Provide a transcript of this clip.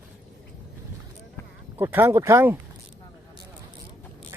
กดค้างกดค้าง